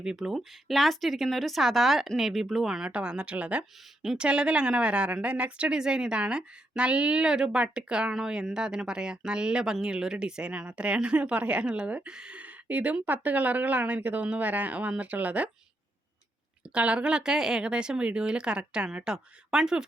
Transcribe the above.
ബ്ലൂവും ലാസ്റ്റ് ഇരിക്കുന്ന ഒരു സാധാ നേവി ബ്ലൂ ആണ് കേട്ടോ വന്നിട്ടുള്ളത്. ചിലതിൽ അങ്ങനെ വരാറുണ്ട്. നെക്സ്റ്റ് ഡിസൈൻ ഇതാണ്. നല്ലൊരു ബട്ടിക് ആണോ എന്താ അതിന് പറയുക, നല്ല ഭംഗിയുള്ളൊരു ഡിസൈനാണ്, അത്രയാണ് പറയാനുള്ളത്. ഇതും 10 കളറുകളാണ് എനിക്ക് തോന്നുന്നു വന്നിട്ടുള്ളത്. കളറുകളൊക്കെ ഏകദേശം വീഡിയോയിൽ കറക്റ്റാണ് കേട്ടോ. 150.